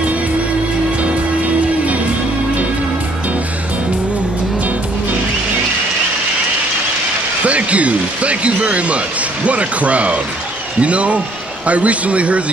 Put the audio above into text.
Thank you. Thank you very much. What a crowd. You know, I recently heard the